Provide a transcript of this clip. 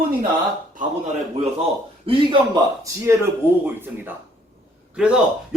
번이나 바보나라에 모여서 의견과 지혜를 모으고 있습니다. 그래서.